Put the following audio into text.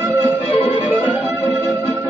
(no speech)